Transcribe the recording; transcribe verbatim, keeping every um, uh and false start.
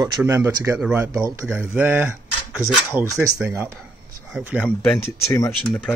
Got to remember to get the right bolt to go there, because it holds this thing up. So hopefully I haven't bent it too much in the process.